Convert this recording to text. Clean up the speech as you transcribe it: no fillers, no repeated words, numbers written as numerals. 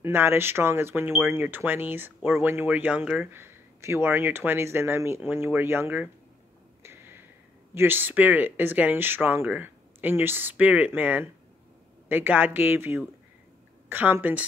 not as strong as when you were in your 20s or when you were younger. If you are in your 20s, then I mean when you were younger. Your spirit is getting stronger. And your spirit, man, that God gave you compensates.